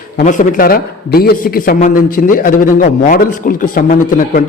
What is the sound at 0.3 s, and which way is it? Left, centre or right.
A man's voice, left.